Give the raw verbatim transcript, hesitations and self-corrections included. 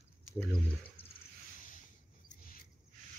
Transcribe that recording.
Bolýar.